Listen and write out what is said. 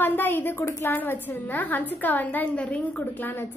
வந்தால் இது கொடுக்கலான்னு வச்சுருந்தேன். ஹன்சிகா வந்தால் இந்த ரிங் கொடுக்கலான்னு வச்சிருந்தேன்.